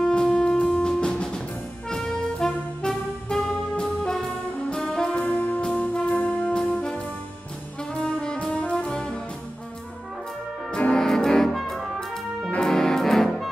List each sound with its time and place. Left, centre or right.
0.0 s music: centre
5.1 s music: left; by 9.2 s centre
10.7 s music: centre